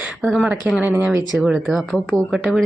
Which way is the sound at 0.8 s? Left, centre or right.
Right.